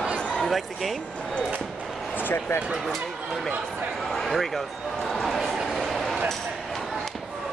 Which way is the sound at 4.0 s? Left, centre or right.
Centre.